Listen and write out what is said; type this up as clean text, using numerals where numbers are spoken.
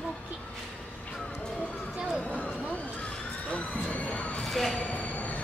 大きい。ちっちゃい。